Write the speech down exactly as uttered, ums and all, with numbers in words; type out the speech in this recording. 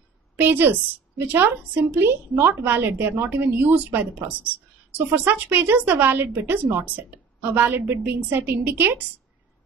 Pages which are simply not valid, they are not even used by the process. So for such pages, the valid bit is not set. A valid bit being set indicates